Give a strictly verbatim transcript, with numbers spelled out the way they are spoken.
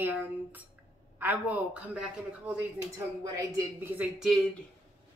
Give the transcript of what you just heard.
And I will come back in a couple days and tell you what I did, because I did.